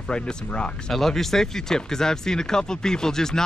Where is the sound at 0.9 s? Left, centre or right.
Centre.